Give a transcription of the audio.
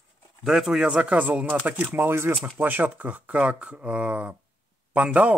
До этого я заказывал на таких малоизвестных площадках, как Пандао.